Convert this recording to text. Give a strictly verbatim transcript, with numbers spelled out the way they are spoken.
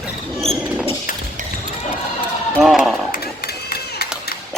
자.